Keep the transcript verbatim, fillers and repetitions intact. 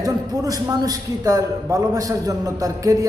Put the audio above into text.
একজন পুরুষ মানুষ কি তার ভালোবাসার জন্য তার কেরিয়ার